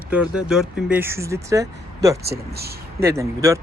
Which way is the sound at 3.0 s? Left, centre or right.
Centre.